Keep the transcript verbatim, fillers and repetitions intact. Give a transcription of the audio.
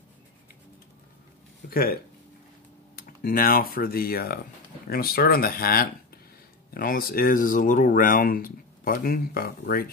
Okay, now for the, uh, we're gonna start on the hat, and all this is is a little round button about right